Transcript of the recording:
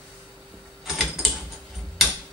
(no speech)